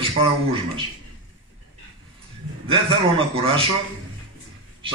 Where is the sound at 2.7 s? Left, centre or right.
Centre.